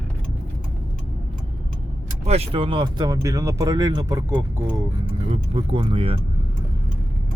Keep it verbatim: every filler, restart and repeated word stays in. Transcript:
Бачите, воно автомобіль, воно паралельну парковку м, ви- виконує.